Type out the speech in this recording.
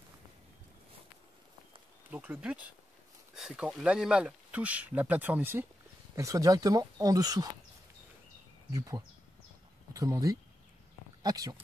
Donc le but, c'est quand l'animal touche la plateforme ici, elle soit directement en dessous du poids. Autrement dit, action.